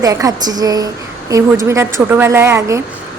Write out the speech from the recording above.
দেখাচ্ছে যে এই হজমিটা ছোটোবেলায় আগে।